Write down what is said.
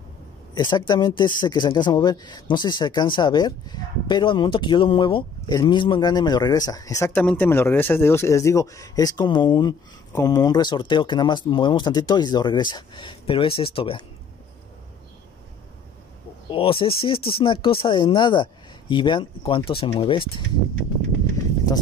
Exactamente ese es el que se alcanza a mover. No sé si se alcanza a ver, pero al momento que yo lo muevo, el mismo engrane me lo regresa. Exactamente me lo regresa. Les digo, es como un resorteo que nada más movemos tantito y lo regresa. Pero es esto, vean. O sea, sí, esto es una cosa de nada. Y vean cuánto se mueve este. Entonces,